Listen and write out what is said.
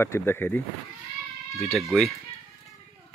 टिप्दाखेरि दुईटा गोही।